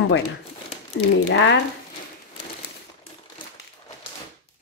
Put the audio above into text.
Bueno, mirar.